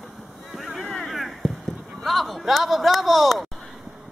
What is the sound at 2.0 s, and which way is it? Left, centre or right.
Speech, centre.